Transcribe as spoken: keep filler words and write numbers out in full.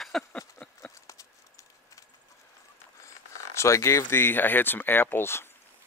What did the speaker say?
So I gave the, I had some apples.